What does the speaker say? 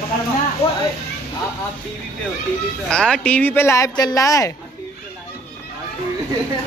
आप टीवी पे हो, टीवी पे। हाँ, टीवी पे लाइव चल रहा है।